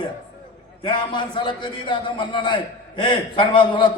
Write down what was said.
त्या माणसाला कधी दादा म्हणणार नाही, हे सर बाजूला.